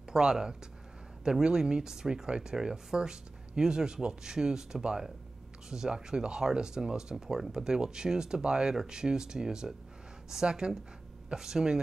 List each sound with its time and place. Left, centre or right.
0.1 s speech: centre